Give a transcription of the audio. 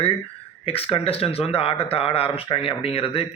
X contestants வந்து ஆட்டத்தை ஆட ஆரம்பிச்சிட்டாங்க அப்படிங்கிறது.